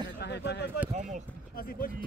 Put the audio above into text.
Hej. Vamos.